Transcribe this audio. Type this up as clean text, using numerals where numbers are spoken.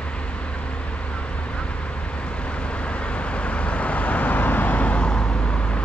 (no speech)